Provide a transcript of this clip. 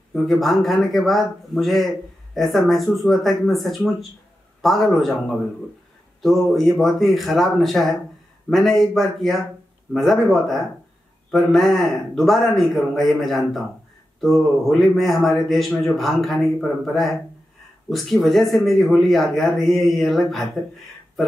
क्योंकि भांग खाने के बाद मुझे ऐसा महसूस हुआ था कि मैं सचमुच पागल हो जाऊंगा बिल्कुल। तो ये बहुत ही ख़राब नशा है। मैंने एक बार किया, मज़ा भी बहुत आया, पर मैं दोबारा नहीं करूँगा, ये मैं जानता हूँ। तो होली में हमारे देश में जो भांग खाने की परंपरा है उसकी वजह से मेरी होली यादगार रही है, ये अलग बात है। पर।